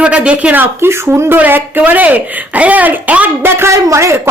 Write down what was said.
ওটা দেখে নাও কি সুন্দর, একেবারে এক দেখায় মানে।